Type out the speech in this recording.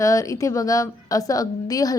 तर इथे बघा, असं अगदी.